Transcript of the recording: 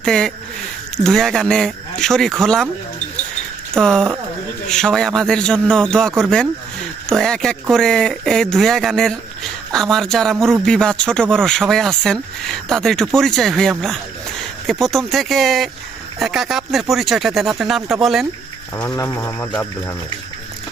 ধুয়া গানে শরিক হলাম। তো সবাই আমাদের জন্য দোয়া করবেন। তো এক এক করে এই ধুয়া গানের আমার যারা মুরব্বী বা ছোট বড় সবাই আছেন তাদের একটু পরিচয় হই আমরা। তো প্রথম থেকে কাকা আপনার পরিচয়টা দেন, আপনার নামটা বলেন। আমার নাম মোহাম্মদ আব্দুল হামিদ।